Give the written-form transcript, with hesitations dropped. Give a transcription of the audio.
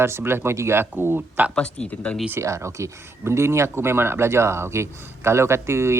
11.3. Aku tak pasti tentang DCR. Okey. Benda ni aku memang nak belajar. Okey. Kalau kata